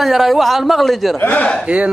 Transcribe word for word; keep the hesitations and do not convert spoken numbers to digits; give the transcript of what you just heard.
Yaray waxaan maqli jira.